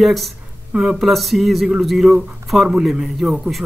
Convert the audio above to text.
X plus c is equal to 0 फार्मूले में जो कुछ।